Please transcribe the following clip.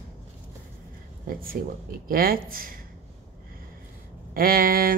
Let's see what we get. And